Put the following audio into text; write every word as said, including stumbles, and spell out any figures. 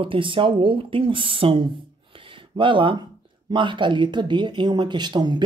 Potencial ou tensão. Vai lá, marca a letra D em uma questão.